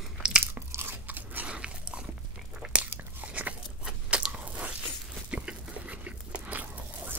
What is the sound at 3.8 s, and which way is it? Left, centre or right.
Crunch, centre.